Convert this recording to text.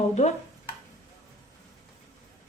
Oldu.